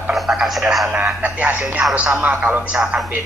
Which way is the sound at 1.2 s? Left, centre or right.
Centre.